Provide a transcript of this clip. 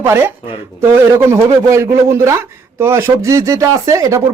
পারে। তো এরকম হবে বয়সগুলো বন্ধুরা। তো সবজি যেটা আছে এটা পড়বে।